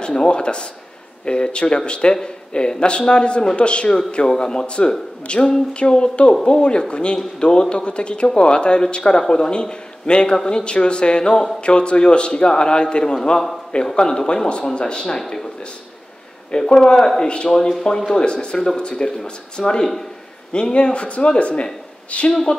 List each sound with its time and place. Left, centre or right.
0.0 s speech: left
16.5 s speech: centre
17.2 s speech: left
17.5 s speech: centre
18.2 s speech: left